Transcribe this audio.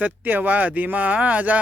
सत्यवादी माझा.